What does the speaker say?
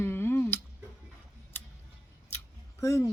ผึ้ง